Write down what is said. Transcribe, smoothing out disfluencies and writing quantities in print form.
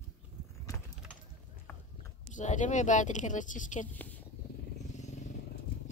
زارمه بعد اللي رشيش كان.